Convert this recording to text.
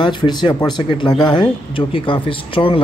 आज फिर से अपर सर्किट लगा है जो कि काफ़ी स्ट्रॉन्ग।